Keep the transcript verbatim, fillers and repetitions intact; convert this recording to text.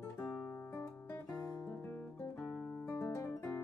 (no speech)